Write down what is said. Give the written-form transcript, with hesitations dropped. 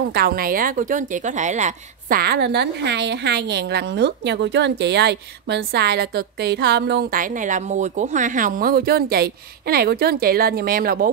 Con cầu này á cô chú anh chị có thể là xả lên đến 2.000 lần nước nha cô chú anh chị ơi. Mình xài là cực kỳ thơm luôn, tại này là mùi của hoa hồng á cô chú anh chị. Cái này cô chú anh chị lên giùm em là.